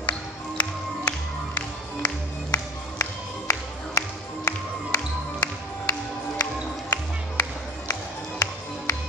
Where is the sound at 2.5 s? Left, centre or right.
Left.